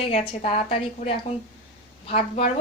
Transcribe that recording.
গেছে, তাড়াতাড়ি করে এখন ভাত বাড়বো।